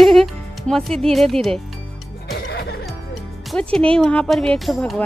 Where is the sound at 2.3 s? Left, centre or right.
Left.